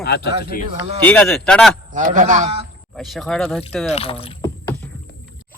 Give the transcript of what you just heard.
আচ্ছা আচ্ছা, ঠিক আছে, ঠিক আছে, টাটা। পয়সা খয়রা ধরতে হবে এখন।